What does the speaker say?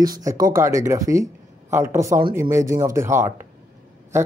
Is echocardiography, ultrasound imaging of the heart.